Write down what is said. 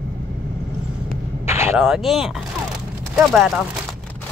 Battle again. Go battle.